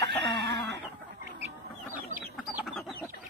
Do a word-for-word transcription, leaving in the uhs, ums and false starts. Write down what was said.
(no speech)